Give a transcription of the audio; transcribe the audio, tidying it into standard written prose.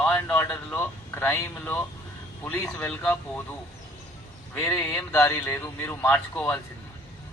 Law and ఆర్డర్లో, క్రైమ్లో police వెల్కా పోదు, వేరే ఏం దారి లేదు, మీరు మార్చుకోవాల్సింది.